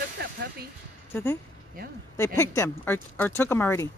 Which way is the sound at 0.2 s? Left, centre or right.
Right.